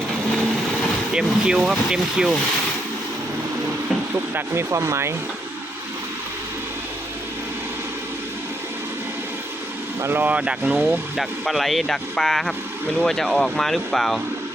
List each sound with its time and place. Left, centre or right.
1.1 s speech: centre
4.4 s speech: right
10.0 s speech: right
10.8 s speech: centre